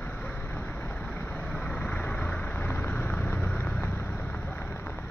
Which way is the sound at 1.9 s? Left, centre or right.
Left.